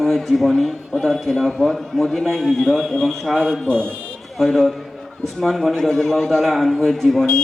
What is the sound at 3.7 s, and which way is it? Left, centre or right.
Speech, centre.